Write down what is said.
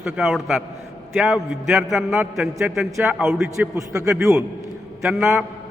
पुस्तकं आवडतात, त्या विद्यार्थ्यांना त्यांच्या त्यांच्या आवडीचे पुस्तकं देऊन त्यांना.